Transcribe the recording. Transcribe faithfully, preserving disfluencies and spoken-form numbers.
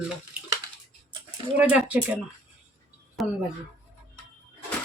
পড়ে যাচ্ছে কেন? ভাজি।